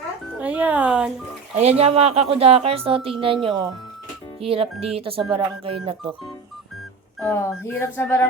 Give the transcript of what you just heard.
Ayan. Ayan nga mga kakudakers, oh, tingnan nyo, oh. Hirap dito sa barangay na to. Oh, hirap sa barangay.